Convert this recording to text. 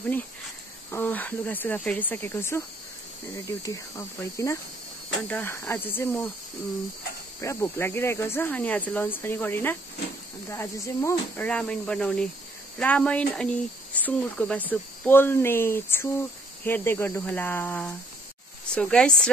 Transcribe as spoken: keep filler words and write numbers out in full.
पनि लुगा सुगा फेरिसकेको छु, मेरो ड्युटी अफ भइकन। अन्त आज चाहिँ म पुरा भोक लागिरहेको छ अनि आज लन्च पनि गरिनँ। अन्त आज चाहिँ म रामेन बनाउने, रामेन अनि सुँगुरको मासु पोल्ने छु, हेर्दै गर्नुहोला। So guys.